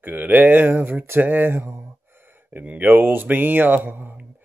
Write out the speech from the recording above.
could ever tell. It goes beyond.